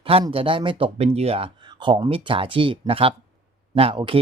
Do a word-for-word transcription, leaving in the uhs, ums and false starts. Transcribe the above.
ท่านจะได้ไม่ตกเป็นเหยื่อของมิจฉาชีพนะครับ นะโอเค